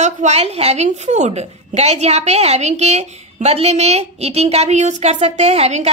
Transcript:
While having food. Guys, यहाँ पे having के बदले में ईटिंग का भी यूज कर सकते हैं, हैविंग का।